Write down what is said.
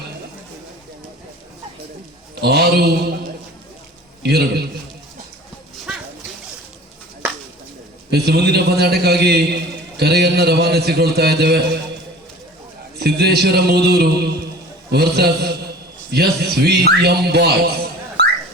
6-2. S, ಮುಂದಿನ ಪಂದ್ಯಾಟಕ್ಕಾಗಿ ಕರೆಯನ್ನ ರವಾನಿಸಿಕೊಳ್ತಾ ಇದ್ದೇವೆ. Siddeshwara ಮೂದೂರು versus SVM boys.